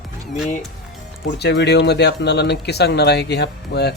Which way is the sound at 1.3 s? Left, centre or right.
Left.